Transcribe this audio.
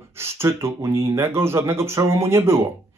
Szczytu unijnego żadnego przełomu nie było.